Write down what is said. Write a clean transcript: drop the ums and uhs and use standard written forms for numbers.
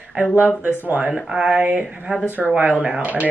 I love this one. I have had this for a while now, and